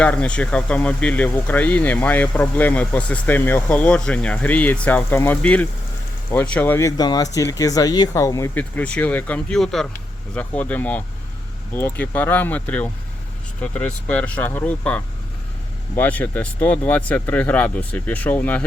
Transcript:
Найпопулярніших автомобілів в Україні має проблеми по системі охолодження, гріється автомобіль. От чоловік до нас тільки заїхав, ми підключили комп'ютер, заходимо в блоки параметрів, 131 група. Бачите, 123 градуси. Пішов.